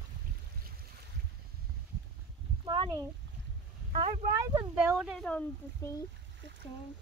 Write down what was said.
Mommy, I'd rather build it on the sea. The sand.